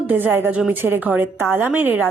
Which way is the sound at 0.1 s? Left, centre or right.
Right.